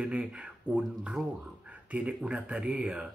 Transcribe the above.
Tiene un rol, tiene una tarea.